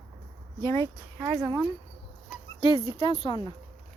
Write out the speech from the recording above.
Yemek her zaman gezdikten sonra.